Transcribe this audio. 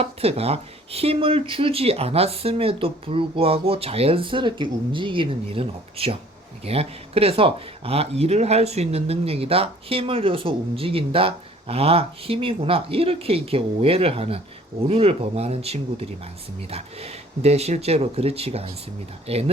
카트가 힘을 주지 않았음에도 불구하고 자연스럽게 움직이는 일은 없죠. 이게 그래서 아, 일을 할 수 있는 능력이다. 힘을 줘서 움직인다. 아, 힘이구나. 이렇게 오해를 하는, 오류를 범하는 친구들이 많습니다. 근데 실제로 그렇지가 않습니다.